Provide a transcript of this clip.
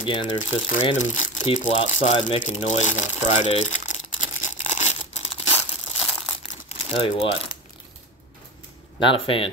Again, there's just random people outside making noise on a Friday. Tell you what, not a fan.